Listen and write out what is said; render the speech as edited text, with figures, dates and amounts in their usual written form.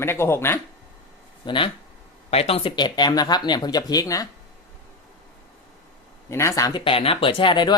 ไม่ได้โกหกนะ ดูนะ ไปต้อง 11 แอมป์นะครับเนี่ยเพิ่งจะ peak นะ นี่นะ38นะ เปิดแช่ได้ด้วย